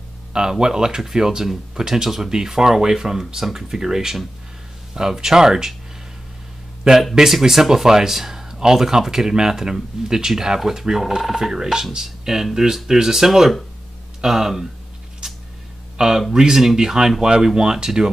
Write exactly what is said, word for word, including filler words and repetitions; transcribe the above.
Uh, what electric fields and potentials would be far away from some configuration of charge. That basically simplifies all the complicated math that, um, that you'd have with real-world configurations. And there's, there's a similar um, uh, reasoning behind why we want to do a